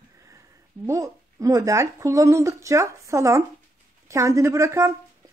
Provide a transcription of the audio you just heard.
Bu model kullanıldıkça salan, kendini bırakan.